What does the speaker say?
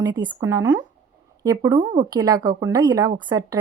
తీసుకున్నాను. ఎప్పుడు ఒకేలా కాకుండా ఇలా ఒకసారి ట్రై.